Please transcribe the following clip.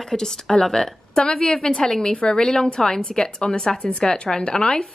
I love it. Some of you have been telling me for a really long time to get on the satin skirt trend, and I